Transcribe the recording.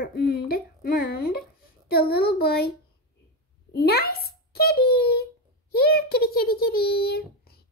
Murmured the little boy. Nice kitty. Here, kitty, kitty, kitty.